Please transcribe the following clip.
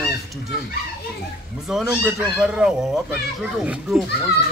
Of today. Musaone kunge tofarira hwahwa, but totohudo because.